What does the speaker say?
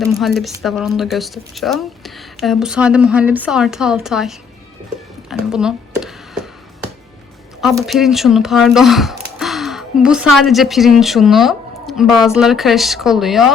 Muhallebisi de var, onu da göstereceğim. Bu sade muhallebisi artı 6 ay. Yani bunu. Aa, bu pirinç unu, pardon. Bu sadece pirinç unu. Bazıları karışık oluyor.